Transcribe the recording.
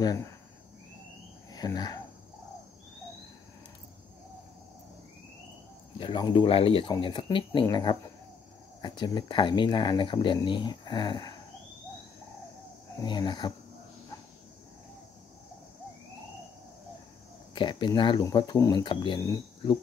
อน เห็นนะ เดี๋ยวลองดูรายละเอียดของเหรียญสักนิดหนึ่งนะครับ อาจจะไม่ถ่ายไม่นานนะครับเหรียญนี้ นี่นะครับ แกะเป็นหน้าหลวงพ่อทุ่มเหมือนกับเหรียญลูก